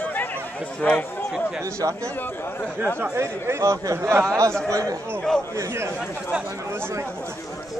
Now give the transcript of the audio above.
Good throw. Good catch. Is it shotgun? Yeah, shot. 80, 80. Okay, yeah, I was waving. Yeah.